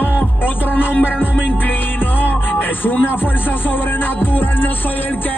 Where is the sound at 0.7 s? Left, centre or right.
Left.